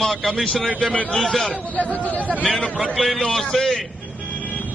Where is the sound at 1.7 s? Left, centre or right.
Left.